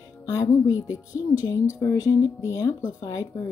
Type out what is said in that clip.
I will read the King James Version, the Amplified Version.